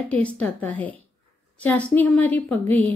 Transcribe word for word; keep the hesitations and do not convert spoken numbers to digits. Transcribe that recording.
Test आता है। चाशनी हमारी पक गई है।